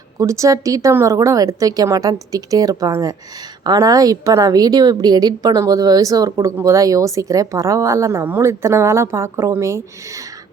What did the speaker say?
குடித்தா tea tumbler கூட அவள் எடுத்து வைக்க மாட்டான்னு திட்டிக்கிட்டே இருப்பாங்க. ஆனால் இப்போ நான் வீடியோ இப்படி எடிட் பண்ணும்போது, வாய்ஸ் ஓவர் கொடுக்கும்போது தான் யோசிக்கிறேன், பரவாயில்ல நம்மளும் இத்தனை வேலை பார்க்குறோமே.